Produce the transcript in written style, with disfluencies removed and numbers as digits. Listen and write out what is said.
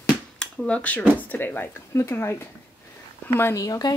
Luxurious today, like looking like money, okay?